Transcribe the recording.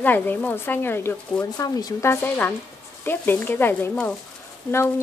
Dải giấy màu xanh này được cuốn xong thì chúng ta sẽ dán tiếp đến cái dải giấy màu nâu.